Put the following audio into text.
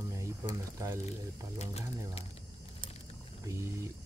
Ahí por donde está el palón grande, va. Vi.